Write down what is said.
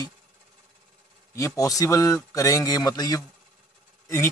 ये पॉसिबल करेंगे, मतलब ये इनकी।